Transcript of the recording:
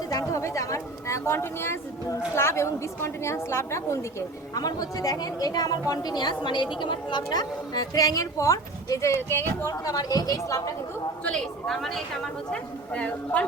জানতে হবে যে আমার কন্টিনিউয়াস স্ল্যাব এবং ডিসকন্টিনিউয়াস স্ল্যাবটা কোন দিকে। আমার হচ্ছে দেখেন, এটা আমার কন্টিনিউয়াস, মানে এদিকে আমার স্ল্যাবটা ক্র্যাঙের পর, এই যে ক্র্যাঙের পর কিন্তু আমার এই স্ল্যাবটা কিন্তু চলে গেছে, তার মানে এটা আমার হচ্ছে।